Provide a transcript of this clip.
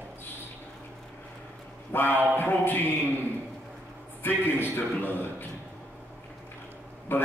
While protein thickens the blood, but